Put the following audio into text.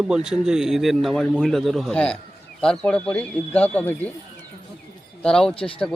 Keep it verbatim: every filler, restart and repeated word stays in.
বলছেন যে ঈদের নামাজ মহিলাদেরও হবে। হ্যাঁ, তারপরে পরে ঈদগাহ কমিটি তারাও চেষ্টা।